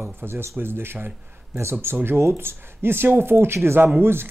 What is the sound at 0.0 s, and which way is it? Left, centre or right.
Speech, right.